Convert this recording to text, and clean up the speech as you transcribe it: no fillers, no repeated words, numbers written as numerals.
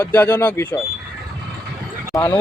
লজ্জাজনক বিষয়। মানুষ।